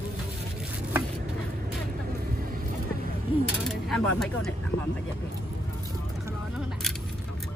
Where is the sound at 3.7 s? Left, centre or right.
Centre.